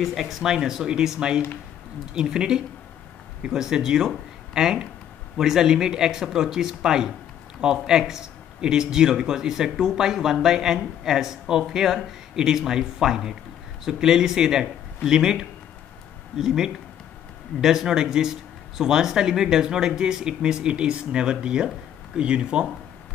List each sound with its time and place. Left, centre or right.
0.0 s speech: centre